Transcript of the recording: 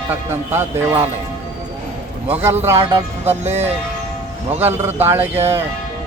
ತಕ್ಕಂಥ ದೇವಾಲಯ ಮೊಘಲರ ಆಡಳಿತದಲ್ಲಿ ಮೊಘಲರ ದಾಳಿಗೆ.